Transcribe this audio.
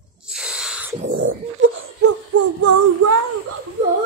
Whoa, whoa, whoa, whoa.